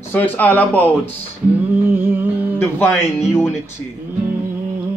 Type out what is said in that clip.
So it's all about divine unity.